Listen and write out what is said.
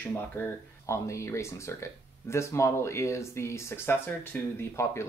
Schumacher on the racing circuit. This model is the successor to the popular